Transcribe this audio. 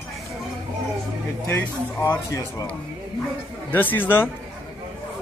It tastes archie as well. This is the.